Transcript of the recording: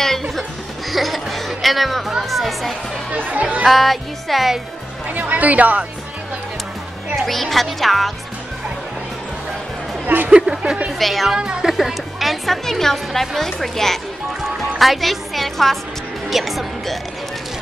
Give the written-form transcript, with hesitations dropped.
And I want, what else did I say? You said 3 dogs. 3 puppy dogs. Fail. And something else, but I really forget. I just Santa Claus, get me something good.